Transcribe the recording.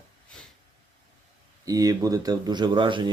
І будете дуже вражені.